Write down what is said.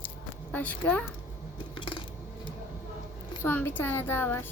Başka? Son bir tane daha var.